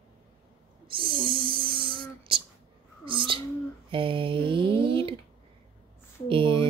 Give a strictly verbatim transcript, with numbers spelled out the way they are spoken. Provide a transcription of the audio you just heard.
St, st, aid, in.